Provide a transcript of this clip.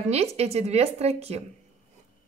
Сравнить эти две строки.